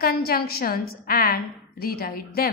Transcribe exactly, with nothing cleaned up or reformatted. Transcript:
conjunctions and rewrite them.